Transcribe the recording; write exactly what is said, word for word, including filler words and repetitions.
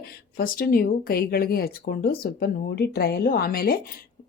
First ನೀವು ಕೈಗಳಿಗೆ ಹಚ್ಕೊಂಡು ಸ್ವಲ್ಪ ನೋಡಿ ಟ್ರಯಲು, ಆಮೇಲೆ.